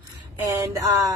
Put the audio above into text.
And